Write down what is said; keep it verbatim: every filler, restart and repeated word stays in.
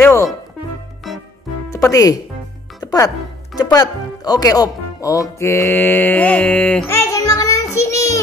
Ayo. Cepat nih. Cepat. Cepat. Oke, op. Oke. Eh, jangan makanan sini.